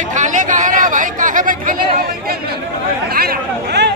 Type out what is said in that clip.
खाले का रहा भाई, काहे बैठा ले रहा?